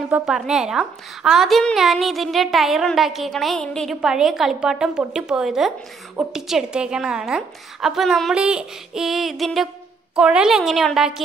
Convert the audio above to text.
ഇപ്പോൾ പറഞ്ഞുതരാം. ആദ്യം ഞാൻ ഇതിന്റെ ടയർ ഉണ്ടാക്കിയേക്കണേ എന്റെ ഒരു പഴയ കളിപ്പാട്ടം പൊട്ടിപ്പോയത് ഒട്ടിച്ചെടുത്തേക്കണതാണ്. അപ്പോൾ നമ്മൾ ഈ ഇതിന്റെ കുഴലെങ്ങനെ ഉണ്ടാക്കി.